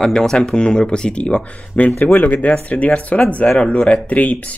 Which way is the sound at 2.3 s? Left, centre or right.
Left.